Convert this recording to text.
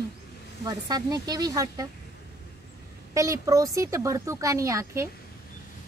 વરસાદને કેવી હટ, પેલી પ્રોષિત ભરતુકાની આંખે.